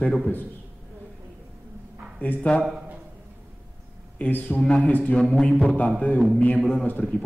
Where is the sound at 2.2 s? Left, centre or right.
Left.